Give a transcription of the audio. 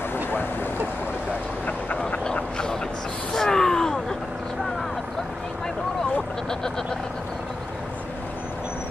Sit down! Shut up! Let me take my photo.